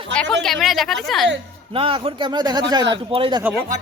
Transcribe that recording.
এখন ক্যামেরায় দেখাতে চান? না, এখন ক্যামেরা দেখাতে চাই না, একটু পরেই দেখাবো।